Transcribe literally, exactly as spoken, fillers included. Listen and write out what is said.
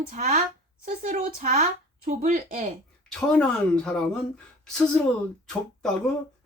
자 스스로 자 좁을 애. 천한 사람은 스스로 좁다고.